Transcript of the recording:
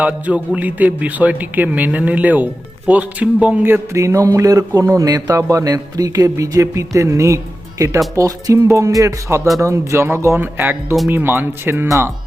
রাজ্যগুলিতে বিষয়টিকে মেনে নিলেও পশ্চিমবঙ্গে তৃণমূলের কোনো নেতা বা নেত্রীকে বিজেপিতে নিক, এটা পশ্চিমবঙ্গের সাধারণ জনগণ একদমই মানছেন না।